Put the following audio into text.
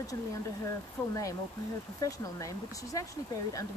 Originally under her full name or her professional name, because she's actually buried under.